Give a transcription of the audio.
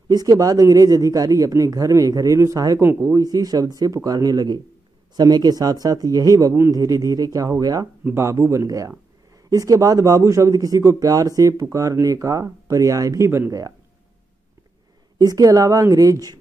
इसके बाद अंग्रेज अधिकारी अपने घर में घरेलू सहायकों को इसी शब्द से पुकारने लगे। समय के साथ साथ यही बबून धीरे धीरे क्या हो गया, बाबू बन गया। इसके बाद बाबू शब्द किसी को प्यार से पुकारने का पर्याय भी बन गया। इसके अलावा अंग्रेज